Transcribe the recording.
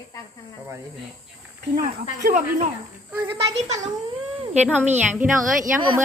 ສະບາຍດີພີ່ນ້ອງ ພີ່ນ້ອง ชื่อว่าพี่น้อง เออ สบายดีป่ะลุง เฮ็ดเฮามีหยังพี่น้องเอ้ย ยังก็เมื